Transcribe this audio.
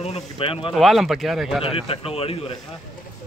بیان والا. والم پکې یاره. ډېر تکړه واړی وره.